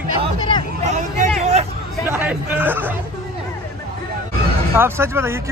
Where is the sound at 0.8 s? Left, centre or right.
Right.